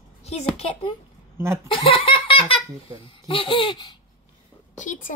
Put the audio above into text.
He's a kitten? Not kitten. Keaton. Keaton.